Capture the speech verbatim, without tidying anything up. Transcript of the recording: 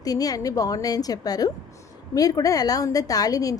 తిని అన్నీ బాగున్నాయని చెప్పారు. మీరు కూడా ఎలా ఉందో థాళీ నేను.